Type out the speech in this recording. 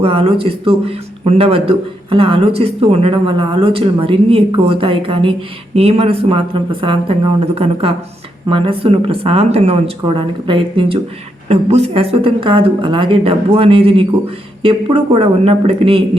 ఆలోచిస్తూ ఉండవద్దు. అలా ఆలోచిస్తూ ఉండడం వల్ల ఆలోచనలు మరిన్ని ఎక్కువ అవుతాయి. కానీ నీ మనసు మాత్రం ప్రశాంతంగా ఉండదు. కనుక మనస్సును ప్రశాంతంగా ఉంచుకోవడానికి ప్రయత్నించు. డబ్బు శాశ్వతం కాదు. అలాగే డబ్బు అనేది నీకు ఎప్పుడు కూడా ఉన్నప్పటికీ.